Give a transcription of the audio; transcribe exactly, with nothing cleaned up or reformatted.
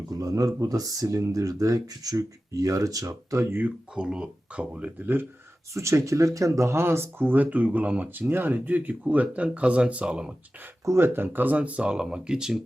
Uygulanır. Bu da silindirde küçük yarıçapta yük kolu kabul edilir. Su çekilirken daha az kuvvet uygulamak için, yani diyor ki kuvvetten kazanç sağlamak için. Kuvvetten kazanç sağlamak için.